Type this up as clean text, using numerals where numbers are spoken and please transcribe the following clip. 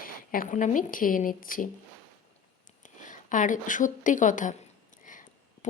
এখন আমি খেয়ে নিচ্ছি। আর সত্যি কথা।